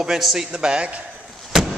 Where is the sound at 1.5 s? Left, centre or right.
Centre.